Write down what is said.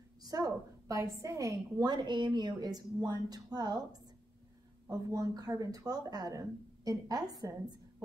So by saying 1 AMU is 1/12 of one carbon-12 atom, in essence,